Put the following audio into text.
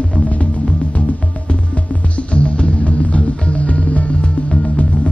(no speech)